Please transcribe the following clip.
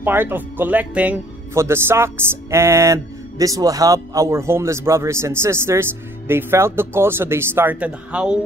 Part of collecting for the socks, and this will help our homeless brothers and sisters. They felt the call, so they started. How